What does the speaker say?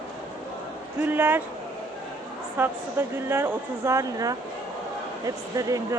Güller, saksıda güller 30'ar lira. Hepsi de rengarenk.